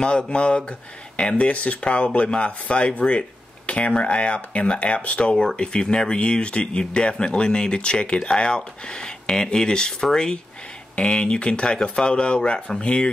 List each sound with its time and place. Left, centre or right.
0.0 s speech: left